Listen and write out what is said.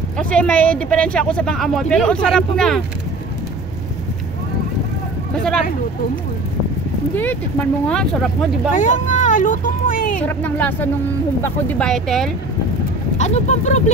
Kasi may diferensya ako sa pang-amoy. Pero ang sarap na. Masarap. Luto mo eh. Hindi, tikman mo nga. Sarap nga, di ba? Kaya nga, luto mo eh. Sarap ng lasa nung humba ko, di ba, Ethel? Ano pang problema?